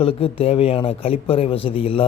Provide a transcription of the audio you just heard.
மக்களுக்கு தேவையான கழிப்பறை வசதி.